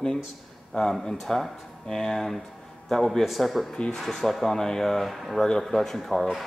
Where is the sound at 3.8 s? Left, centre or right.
Centre.